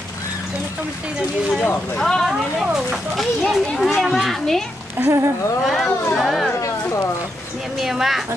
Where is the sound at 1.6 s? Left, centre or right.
Left.